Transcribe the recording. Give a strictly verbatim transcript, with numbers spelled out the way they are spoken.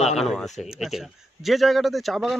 লাগানো আছে এটাই। আচ্ছা, যে জায়গাটাতে চা বাগান।